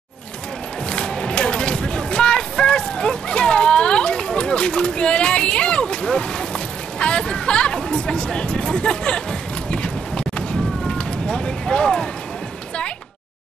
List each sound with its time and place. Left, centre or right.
0.8 s music: left
7.0 s a sound: left
11.0 s speech: left